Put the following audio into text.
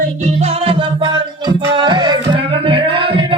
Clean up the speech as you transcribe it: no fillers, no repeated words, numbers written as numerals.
வரத பாருங்கம்மா.